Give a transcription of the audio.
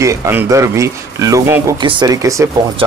के अंदर भी लोगों को किस तरीके से पहुंचा।